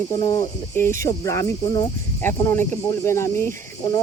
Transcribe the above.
কোনো এইসব আমি কোনো, এখন অনেকে বলবেন আমি কোনো।